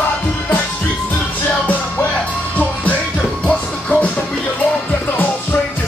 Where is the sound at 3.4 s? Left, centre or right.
Centre.